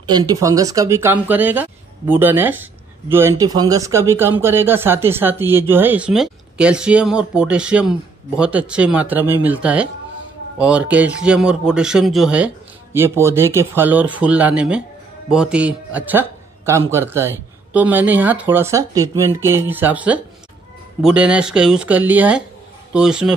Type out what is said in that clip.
Anti fungus का भी काम करेगा। वुडन ऐश जो एंटी फंगस का भी काम करेगा, साथ ही साथ ये जो है इसमें कैल्शियम और पोटेशियम बहुत अच्छे मात्रा में मिलता है। और कैल्शियम और पोटेशियम जो है ये पौधे के फल और फूल लाने में बहुत ही अच्छा काम करता है। तो मैंने यहाँ थोड़ा सा ट्रीटमेंट के हिसाब से वुडन ऐश का यूज़ कर लिया है। तो इसमें।